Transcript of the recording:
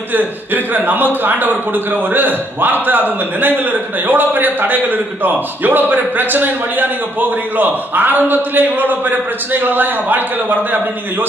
இருக்கிற நமக்கு ஆண்டவர் கொடுக்கிற ஒரு வார்த்தை. அது உங்க நினைவில் இருக்கட்டும். எவ்வளவு பெரிய தடைகள் இருக்கட்டும், எவ்வளவு பெரிய பிரச்சனையின் வழியா நீங்க போகிறீங்களோ, ஆரம்பத்திலே இவ்வளவு பெரிய பிரச்சனைகள் எல்லாம் என் வாழ்க்கையில வருது அப்படின்னு நீங்க.